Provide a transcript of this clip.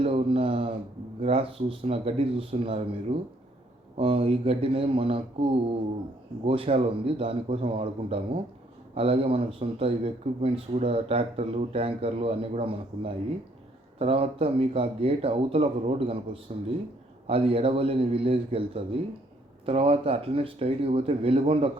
ఉన్న గ్రాస్ చూస్తున్న గడ్డి చూస్తున్నారు మీరు. ఈ గడ్డిని మనకు గోశాల ఉంది, దానికోసం వాడుకుంటాము. అలాగే మనకు సొంత ఇవి ఎక్విప్మెంట్స్ కూడా ట్రాక్టర్లు, ట్యాంకర్లు అన్నీ కూడా మనకు ఉన్నాయి. తర్వాత మీకు ఆ గేట్ అవతల ఒక రోడ్డు కనిపిస్తుంది, అది ఎడవల్లి విలేజ్కి వెళ్తుంది. తర్వాత అట్లనే స్ట్రైట్గా పోతే వెలుగొండ.